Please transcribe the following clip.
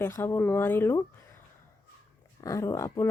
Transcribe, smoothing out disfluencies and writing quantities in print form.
দেখাব নোৱাৰিলোঁ। আৰু আপোনাৰ।